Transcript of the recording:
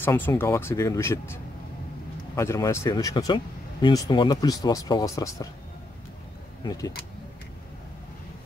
Samsung Galaxy деген өшеді. A20s деген өшкен соң, минустың орнына плюсті басып жалғастырасыздар. Мінекей.